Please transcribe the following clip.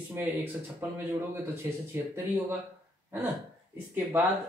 में 156 में जोड़ोगे तो 676 ही होगा, है ना। इसके बाद।